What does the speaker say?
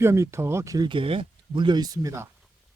10여 미터 길게 물려 있습니다.